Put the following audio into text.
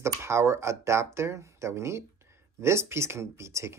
The power adapter that we need. This piece can be taken.